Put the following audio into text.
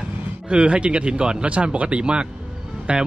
คือให้กินกระถินก่อนรสชาติปกติมาก แต่